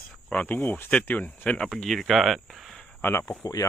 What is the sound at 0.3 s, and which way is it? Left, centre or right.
Speech, left.